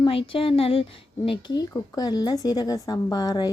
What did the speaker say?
My channel. இன்றைக்கி குக்கரில் சீரக சம்பா.